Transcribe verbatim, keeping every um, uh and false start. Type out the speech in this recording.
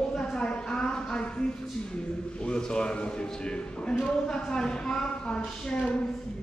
All that I am, I give to you. All that I am, I give to you. And all that I have, I share with you.